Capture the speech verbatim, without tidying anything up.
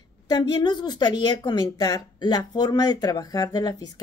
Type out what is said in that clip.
También nos gustaría comentar la forma de trabajar de la Fiscalía.